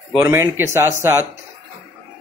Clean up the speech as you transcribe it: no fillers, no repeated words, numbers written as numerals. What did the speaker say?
Government के साथ साथ।